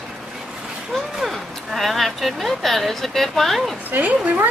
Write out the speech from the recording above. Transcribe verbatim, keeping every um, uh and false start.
Hmm, I'll have to admit that is a good wine. See, we were.